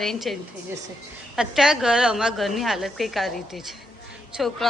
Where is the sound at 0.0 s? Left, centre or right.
Centre.